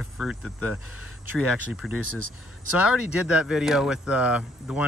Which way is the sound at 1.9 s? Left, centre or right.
Left.